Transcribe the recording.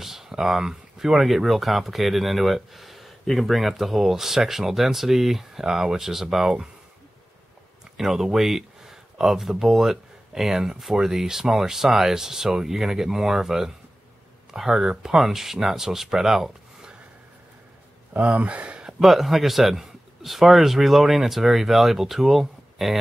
If you want to get real complicated into it, you can bring up the whole sectional density, which is about, you know, the weight of the bullet, and for the smaller size, so you're going to get more of a harder punch, not so spread out. But like I said, as far as reloading, it's a very valuable tool.